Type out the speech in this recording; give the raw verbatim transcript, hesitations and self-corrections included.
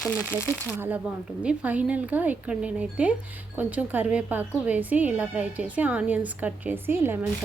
ఉన్నట్లయితే చాలా బాగుంటుంది. ఫైనల్గా ఇక్కడ నేనైతే కొంచెం కరివేపాకు వేసి ఇలా ఫ్రై చేసి, ఆనియన్స్ కట్ చేసి, లెమన్.